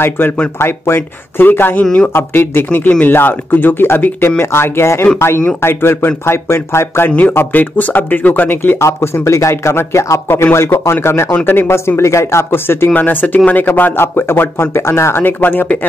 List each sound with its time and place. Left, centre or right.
0.6 s a man's voice: left
7.1 s a man's voice: centre
8.8 s a man's voice: left